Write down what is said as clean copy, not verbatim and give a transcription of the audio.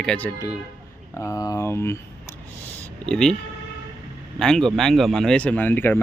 చెట్టు, ఇది మ్యాంగో మనం వేసే మన ఇంటికాడ.